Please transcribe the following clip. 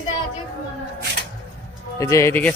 এই যে এদিকে।